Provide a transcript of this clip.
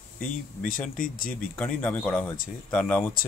এই মিশনটি যে বিজ্ঞানীর নামে করা হয়েছে তার নাম হচ্ছে